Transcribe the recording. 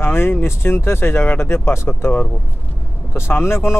আমি নিশ্চিন্তে সেই জায়গাটা দিয়ে পাস করতে পারবো। তো সামনে কোনো